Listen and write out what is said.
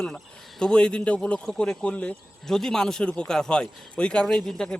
না, তবু এই দিনটা উপলক্ষ করে করলে যদি মানুষের উপকার হয়, ওই কারণে এই দিনটাকে।